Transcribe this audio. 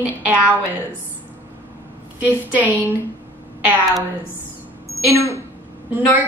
Hours. 15 hours. In no